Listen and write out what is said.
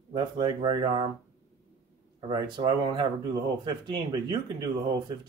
Left leg, right arm. All right, so I won't have her do the whole 15, but you can do the whole 15.